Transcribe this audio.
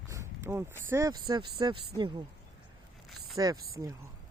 Вон все, все, все в снігу. Все в снігу.